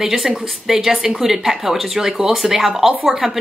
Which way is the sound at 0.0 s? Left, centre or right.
Centre.